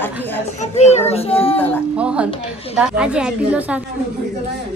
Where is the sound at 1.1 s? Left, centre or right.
Centre.